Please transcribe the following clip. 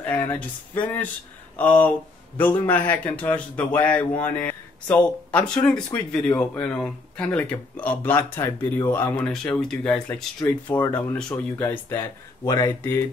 And I just finished building my Hackintosh the way I want it. So I'm shooting this quick video, you know, kind of like a blog type video. I want to share with you guys, like straightforward. I want to show you guys that what I did.